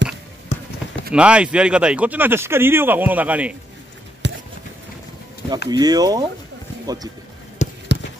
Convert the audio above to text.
ナイスやり方いい。こっちの人しっかり入れようか、この中に。役入れよう。こっち。